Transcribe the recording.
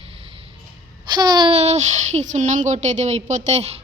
ఈ సున్నం కొట్టేది అయిపోతే.